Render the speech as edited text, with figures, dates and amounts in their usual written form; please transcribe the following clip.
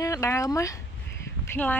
ដើមផ្លែ។